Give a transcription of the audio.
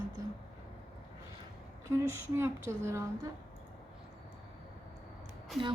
Önce şunu yapacağız herhalde. Yani.